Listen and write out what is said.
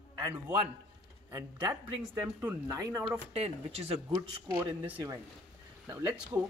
And 1. And that brings them to 9 out of 10, which is a good score in this event. Now let's go